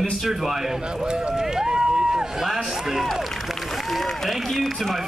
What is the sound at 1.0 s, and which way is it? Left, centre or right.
Speech, right.